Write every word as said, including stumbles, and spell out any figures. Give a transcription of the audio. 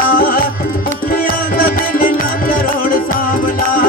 दुखियां दा दिल ना तरोड़ सांवला।